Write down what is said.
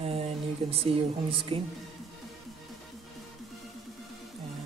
And you can see your home screen.